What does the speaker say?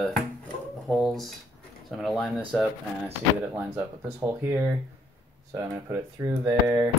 The holes. So I'm going to line this up, and I see that it lines up with this hole here. So I'm going to put it through there.